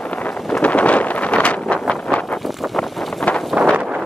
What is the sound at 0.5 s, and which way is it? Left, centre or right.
Wind noise, left.